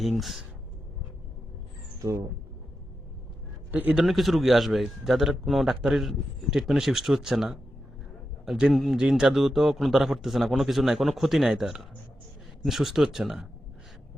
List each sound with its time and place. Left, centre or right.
0.2 s a man's voice: centre
3.7 s a man's voice: right
3.9 s a man's voice: centre